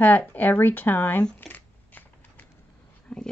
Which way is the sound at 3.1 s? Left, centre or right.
Centre.